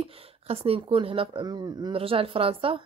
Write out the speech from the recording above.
خاصني نكون هنا، نرجع لفرنسا.